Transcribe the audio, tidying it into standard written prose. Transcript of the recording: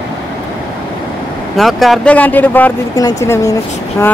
ನಾಲ್ಕು ಅರ್ಧ ಗಂಟೆ ಬಾರ್ದಿದ್ದಕ್ಕೆ ನಂಚಿನ ಮೀನು.